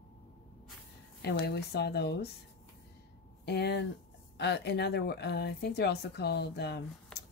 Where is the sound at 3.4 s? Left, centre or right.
Left.